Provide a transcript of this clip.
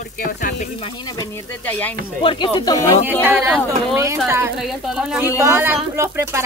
Porque, o sea, imagínate venir desde allá en moto. Porque se tomó en esa gran tormenta y todos los preparativos.